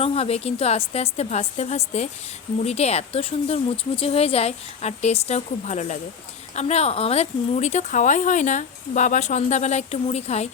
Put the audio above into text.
হবে, কিন্তু আস্তে আস্তে ভাজতে ভাজতে মুড়িটা এত সুন্দর মুচমুচে হয়ে যায় আর টেস্টটাও খুব ভালো লাগে। আমাদের মুড়ি তো খাওয়াই হয় না, বাবা সন্ধ্যাবেলা একটু মুড়ি খায়।